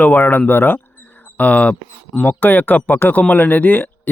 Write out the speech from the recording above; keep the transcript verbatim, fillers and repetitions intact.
వాడడం ద్వారా మొక్క యొక్క పక్క కొమ్మలు అనేది.